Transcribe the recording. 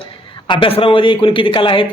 अभ्यासक्रमामध्ये एकूण किती कला आहेत?